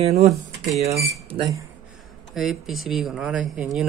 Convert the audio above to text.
Luôn thì đây cái PCB của nó đây, thì như.